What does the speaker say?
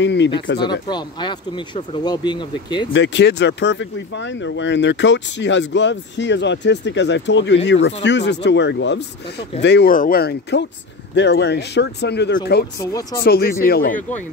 Me because of it. That's not a problem. I have to make sure for the well-being of the kids. The kids are perfectly fine. They're wearing their coats. She has gloves. He is autistic, as I've told you, and he refuses to wear gloves. That's okay. They were wearing coats. They are wearing shirts under their coats. So what's wrong with leave me alone. Where you're going?